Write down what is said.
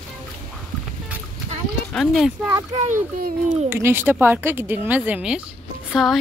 Anne. Parka gidelim. Güneşte parka gidilmez Emir. Sahil.